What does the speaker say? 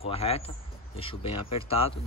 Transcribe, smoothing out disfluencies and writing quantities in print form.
Correta, deixo bem apertado.